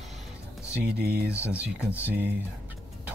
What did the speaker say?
CDs, as you can see.